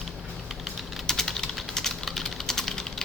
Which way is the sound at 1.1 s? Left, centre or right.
Centre.